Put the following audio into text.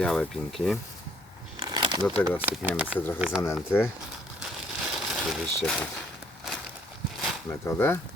Białe pinki. Do tego sypniemy sobie trochę zanęty. Oczywiście pod metodę.